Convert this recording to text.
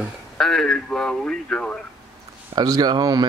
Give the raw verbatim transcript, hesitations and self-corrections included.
Hey, bro, what you doing? I just got home, man.